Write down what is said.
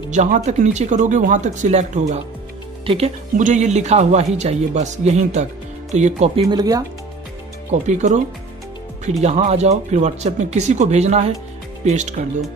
जहाँ तक नीचे करोगे वहाँ तक सिलेक्ट होगा, ठीक है। मुझे ये लिखा हुआ ही चाहिए बस यहीं तक। तो ये कॉपी मिल गया, कॉपी करो, फिर यहाँ आ जाओ, फिर व्हाट्सएप में किसी को भेजना है पेस्ट कर दो।